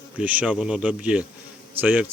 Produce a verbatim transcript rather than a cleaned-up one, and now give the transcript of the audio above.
Кліща воно доб'є. Це я в